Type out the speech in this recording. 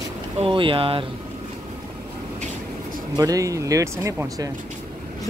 ओ यार, बड़े लेट से नहीं पहुँचे हैं।